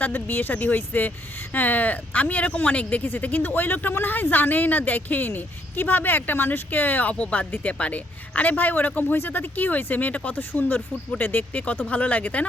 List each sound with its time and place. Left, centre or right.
0.0 s speech: left